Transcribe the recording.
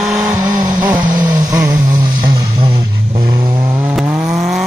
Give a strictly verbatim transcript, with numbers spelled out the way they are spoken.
(no speech)